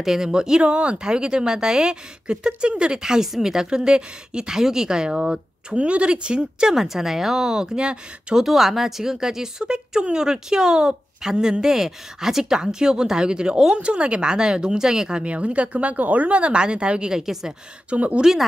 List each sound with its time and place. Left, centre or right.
0.0 s speech: centre
5.8 s speech: right
6.7 s speech: centre
8.5 s speech: centre; by 17.1 s right
17.1 s speech: centre
17.8 s speech: right